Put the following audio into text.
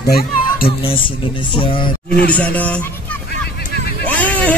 Baik, timnas Indonesia dulu di sana. Wow.